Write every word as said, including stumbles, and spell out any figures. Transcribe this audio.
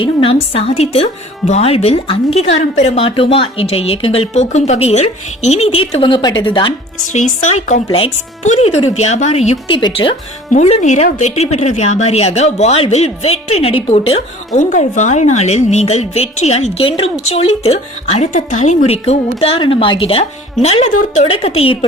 நாம் சாதித்து வாழ்வில் அங்கீகாரம் பெற மாட்டோமா என்ற ஏக்கங்கள் போக்கும் வகையில் இனிதே துவங்கப்பட்டதுதான் ஸ்ரீ சாய் காம்ப்ளெக்ஸ். புதியதொரு வியாபார யுக்தி பெற்று முழு நேர வெற்றி பெற்ற வியாபாரியாக வாழ்வில் வெற்றி நடை போட்டு உங்கள் வாழ்நாளில் நீங்கள் வெற்றியால் என்றும் ஜொலித்து அடுத்த தலைமுறைக்கு உதாரணமாகிட நல்லதோர் தொடக்கத்தை ஏற்படுத்தும்.